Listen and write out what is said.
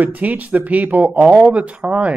Would teach the people all the time.